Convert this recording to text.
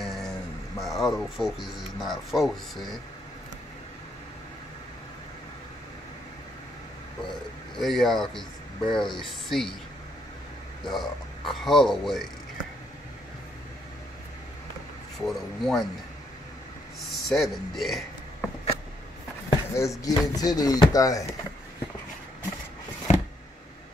And my autofocus is not focusing. But there y'all can barely see the colorway for the 170. Let's get into these things.